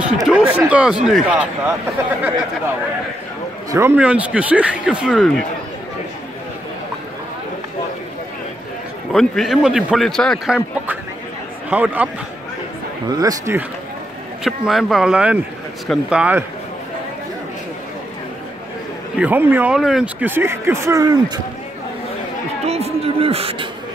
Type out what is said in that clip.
Sie dürfen das nicht. Sie haben mir ins Gesicht gefilmt. Und wie immer, die Polizei hat keinen Bock. Haut ab. Lässt die Typen einfach allein. Skandal. Die haben mir alle ins Gesicht gefilmt. Das dürfen sie nicht.